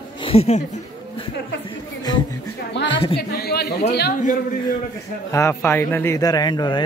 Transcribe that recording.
महाराष्ट्र के टोपी वाले पीछे जाओ. हाँ, फाइनली इधर एंड हो रहा है.